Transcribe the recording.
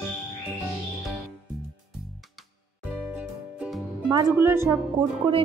মাছগুলো সব কোট করে।